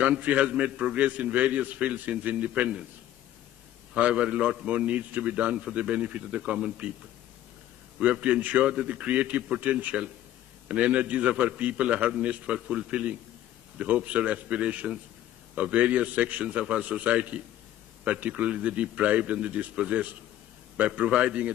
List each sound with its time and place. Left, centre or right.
0.0 s a man's voice: centre
3.9 s a man's voice: centre
8.0 s a man's voice: centre